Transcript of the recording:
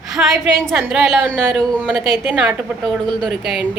Hi friends, అందరూ ఎలా ఉన్నారు? మనకైతే నాటు పుట్టగొడుగులు దొరికాయండి.